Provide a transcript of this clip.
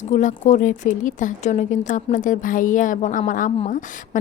গুলা করে ফেলি। তার জন্য কিন্তু আপনাদের ভাইয়া এবং আমার আম্মা।